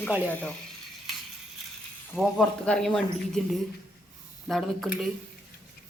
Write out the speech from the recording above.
കളിയാട്ടോ. അപ്പോൾ പുറത്തേക്ക് ഇറങ്ങി വണ്ടിയിട്ടുണ്ട്, അവിടെ നിൽക്കുന്നുണ്ട്.